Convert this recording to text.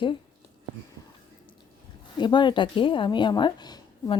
এবার এটাকে আমি আমার